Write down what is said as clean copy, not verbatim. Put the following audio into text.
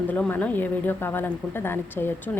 అందులో మనం ఏ వీడియో కావాలనుకుంటే దానికి చేయొచ్చు.